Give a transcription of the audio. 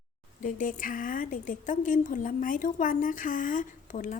เด็กๆ คะ เด็กๆ ต้องกินผลไม้ทุกวันนะคะ ผล